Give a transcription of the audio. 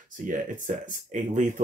So yeah, it says, a lethal